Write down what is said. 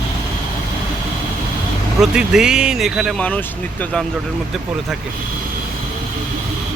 প্রতিদিন এখানে মানুষ নিত্য যানজটের মধ্যে পড়ে থাকে।